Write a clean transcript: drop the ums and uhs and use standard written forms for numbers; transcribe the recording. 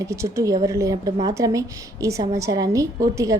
చుట్టూ ఎవరు లేనప్పుడు మాత్రమే ఈ సమాచారాన్ని పూర్తిగా.